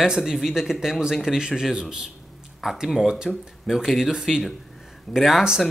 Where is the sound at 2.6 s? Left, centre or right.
Centre.